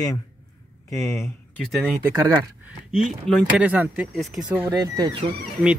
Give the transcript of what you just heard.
Que usted necesite cargar. Y lo interesante es que sobre el techo mi